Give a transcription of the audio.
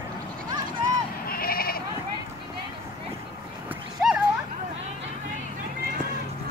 Shut up.